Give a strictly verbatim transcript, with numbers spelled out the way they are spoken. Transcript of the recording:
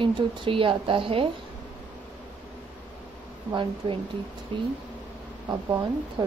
Into three आता है one twenty three upon thirty.